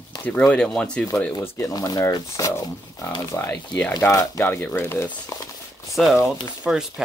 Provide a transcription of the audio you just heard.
It really didn't want to, but it was getting on my nerves, so I was like, yeah, I gotta get rid of this. So this first